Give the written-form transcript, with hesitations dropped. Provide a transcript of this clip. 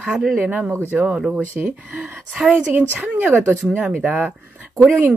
화를 내나 뭐 그죠? 로봇이. 사회적인 참여가 또 중요합니다. 고령인.